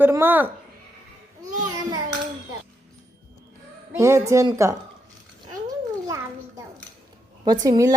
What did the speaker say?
માં હે જેનકા, પછી મિલા.